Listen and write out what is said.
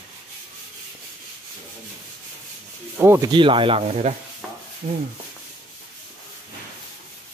โอ้ ตะกี้หลายหลังแท้นะ